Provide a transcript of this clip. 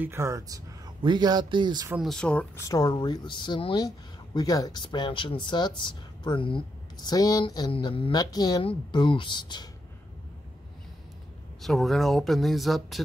Cards. We got these from the store recently. We got expansion sets for Saiyan and Namekian Boost. So we're going to open these up.